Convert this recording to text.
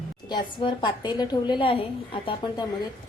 गॅसवर पातेलं ठेवलेलं आहे. आता आपण त्यामध्ये